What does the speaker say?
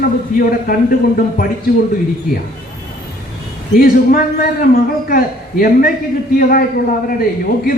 ബുദ്ധിയോടെ കണ്ടുകൊണ്ടും പഠിച്ചുകൊണ്ടും ഇരിക്കുക. ഈ സുകുമാരൻ നായരുടെ മകൾക്ക് MAക്ക് കിട്ടിയതായിട്ടുള്ള അവരുടെ യോഗ്യത.